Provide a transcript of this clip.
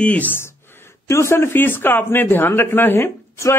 Tuition fees का आपने ध्यान रखना है।